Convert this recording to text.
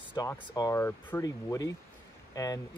Stalks are pretty woody, and